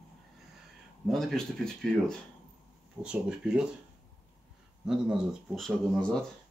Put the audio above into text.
Надо переступить вперед. Полшага вперед. Надо назад. Полшага назад.